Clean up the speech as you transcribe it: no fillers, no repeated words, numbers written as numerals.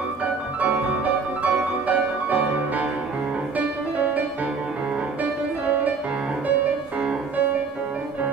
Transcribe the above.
(no speech)